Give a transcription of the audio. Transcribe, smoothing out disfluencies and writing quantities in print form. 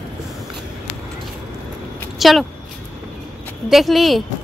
चलो देख ली।